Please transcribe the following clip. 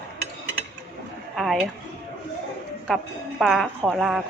อายกับป๊าขอลา